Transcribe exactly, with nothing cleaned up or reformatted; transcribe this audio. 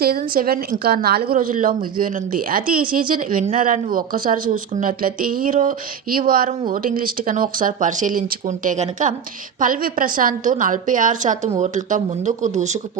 Season seven ఇంకా నాలుగు రోజుల్లో ముగియనుంది. అయితే ఈ సీజన్ విన్నర్ అని ఒక్కసారి చూసుకున్నట్లయితే ఈ రో ఈ వారం ఓటింగ్ లిస్ట్ కనుక ఒకసారి పరిశీలించుకుంటే కనుక పల్లవి ప్రశాంత్ నలభై ఆరు శాతం ఓట్లతో ముందుకు దూసుకుపో.